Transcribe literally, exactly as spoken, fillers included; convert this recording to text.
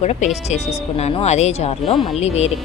కూడా పేస్ట్ చేసేసుకున్నాను. అదే జార్లో మళ్ళీ వేరే.